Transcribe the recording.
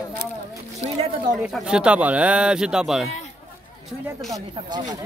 ချွေးလည်းတော်တော်လေးထွက် ဖြစ်တတ်ပါတယ်၊ ဖြစ်တတ်ပါတယ်။ ချွေးလည်းတော်တော်လေးထွက်သွားပါတယ်။